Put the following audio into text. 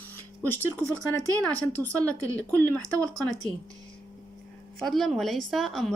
واشتركوا في القناتين عشان توصل لك كل محتوى القناتين، فضلا وليس امرا.